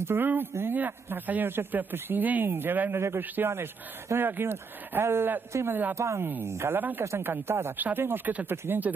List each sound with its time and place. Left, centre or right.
0.0 s a man's voice: right